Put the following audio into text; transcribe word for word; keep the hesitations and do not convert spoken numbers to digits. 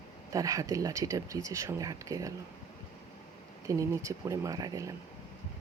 তার হাতের লাঠিটা ব্রিজের সঙ্গে আটকে গেল। তিনি নিচে পড়ে মারা গেলেন।